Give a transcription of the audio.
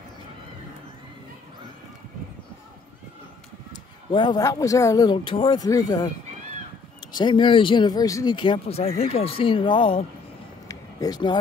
Well, that was our little tour through the St. Mary's University campus. I think I've seen it all. It's not